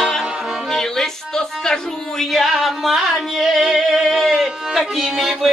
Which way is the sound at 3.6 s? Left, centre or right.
Centre.